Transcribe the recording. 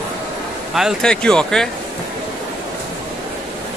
I'll take you, okay?